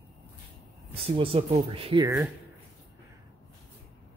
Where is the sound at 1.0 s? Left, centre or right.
Right.